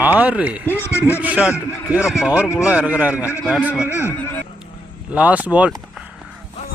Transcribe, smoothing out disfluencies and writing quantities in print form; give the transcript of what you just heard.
6. Good shot. கீரை பவர்ஃபுல்லாக இறக்குறாருங்க batsman. Last ball.